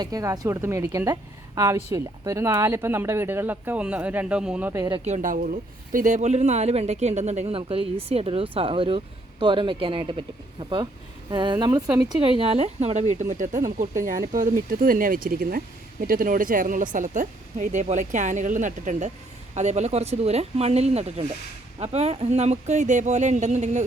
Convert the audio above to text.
കാശ് കൊടുത്ത് മേടിക്കേണ്ട ആവശ്യമില്ല. അപ്പോൾ ഒരു 4, ഇപ്പം നമ്മുടെ വീടുകളിലൊക്കെ ഒന്നോ രണ്ടോ മൂന്നോ പേരൊക്കെ ഉണ്ടാവുള്ളൂ. അപ്പോൾ ഇതേപോലൊരു 4 വെണ്ടയ്ക്ക ഉണ്ടെന്നുണ്ടെങ്കിൽ നമുക്കൊരു ഈസി ആയിട്ടൊരു തോരൻ വെക്കാനായിട്ട് പറ്റും. അപ്പോൾ നമ്മൾ ശ്രമിച്ചു കഴിഞ്ഞാൽ നമ്മുടെ വീട്ടുമുറ്റത്ത് നമുക്കൊട്ടും, ഞാനിപ്പോൾ അത് മുറ്റത്ത് തന്നെയാണ് വെച്ചിരിക്കുന്നത്. മുറ്റത്തിനോട് ചേർന്നുള്ള സ്ഥലത്ത് ഇതേപോലെ ക്യാനുകളിൽ നട്ടിട്ടുണ്ട്. അതേപോലെ കുറച്ച് ദൂരെ മണ്ണിൽ നട്ടിട്ടുണ്ട്. അപ്പോൾ നമുക്ക് ഇതേപോലെ ഉണ്ടെന്നുണ്ടെങ്കിൽ.